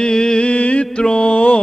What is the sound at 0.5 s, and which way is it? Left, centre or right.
Music, left.